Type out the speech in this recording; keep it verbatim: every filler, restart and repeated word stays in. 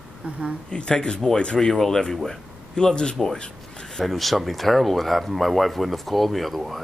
Uh-huh. He'd take his boy, three-year-old, everywhere. He loved his boys. I knew something terrible had happened. My wife wouldn't have called me otherwise.